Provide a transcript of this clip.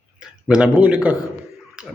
Ви на броліках.